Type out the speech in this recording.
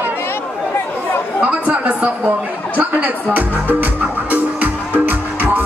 I'm gonna tell you something about me. Drop the next one.